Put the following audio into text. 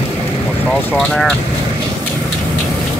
More salsa on there.